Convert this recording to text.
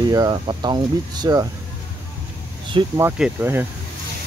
The Patong Beach Street Market right here.